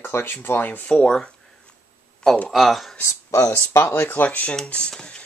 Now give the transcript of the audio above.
Collection Volume 4. Oh, Spotlight Collections.